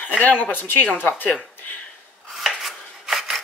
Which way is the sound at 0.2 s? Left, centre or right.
Left.